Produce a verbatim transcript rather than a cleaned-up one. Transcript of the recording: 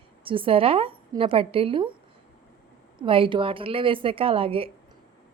చూసారా నా పట్టీలు వైట్ వాటర్లో వేసాక అలాగే.